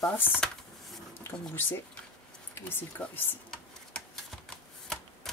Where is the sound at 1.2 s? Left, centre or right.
Left.